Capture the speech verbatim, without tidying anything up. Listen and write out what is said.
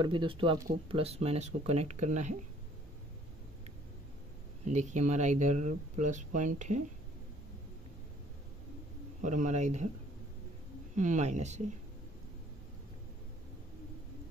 और भी दोस्तों आपको प्लस माइनस को कनेक्ट करना है। देखिए हमारा इधर प्लस पॉइंट है और हमारा इधर माइनस है।